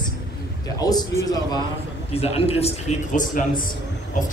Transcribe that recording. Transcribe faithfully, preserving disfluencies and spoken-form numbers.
Der Auslöser war dieser Angriffskrieg Russlands auf